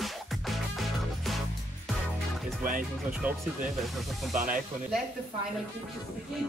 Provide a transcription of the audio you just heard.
Das war eigentlich nur so eine Schnapsidee, weil es mir so spontan eingefallen ist. Let the final pictures begin.